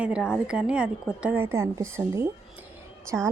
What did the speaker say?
ఇది రాదు కానీ అది కొత్తగా అయితే అనిపిస్తుంది చాలా.